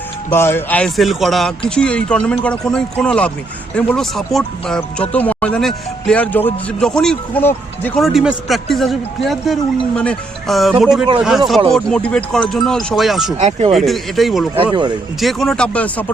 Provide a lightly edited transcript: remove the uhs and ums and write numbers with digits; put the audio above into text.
বা আইএসএল করা, কিছুই এই টুর্নামেন্ট করা কোনো লাভ নেই। আমি বলবো সাপোর্ট, যত ময়দানে প্লেয়ার যখনই যে কোনো টিমের প্র্যাকটিস আসে, প্লেয়ারদের মানে মোটিভেট করার জন্য করা উচিত। সাপোর্ট মোটিভেট করার জন্য সবাই আসুক। এটাই বলবো, যে কোনো সাপোর্ট।